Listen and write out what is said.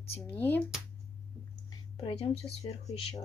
Темнее. Пройдемся сверху еще.